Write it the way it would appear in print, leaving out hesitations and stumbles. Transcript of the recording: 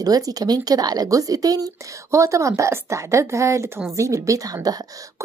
دلوقتي كمان كده على جزء تاني، وهو طبعا بقى استعدادها لتنظيم البيت عندها.